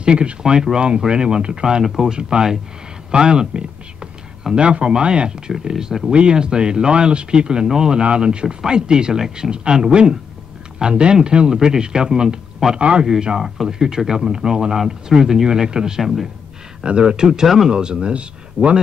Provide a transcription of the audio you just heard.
I think it's quite wrong for anyone to try and oppose it by violent means. And therefore my attitude is that we as the loyalist people in Northern Ireland should fight these elections and win, and then tell the British government what our views are for the future government of Northern Ireland through the new elected assembly. There are two terminals in this. One